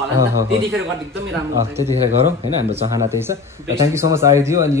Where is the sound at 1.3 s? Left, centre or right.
Centre.